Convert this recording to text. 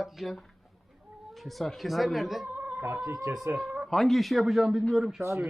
Keser. Keser nerede? Fatih Keser. Hangi işi yapacağım bilmiyorum ki abi.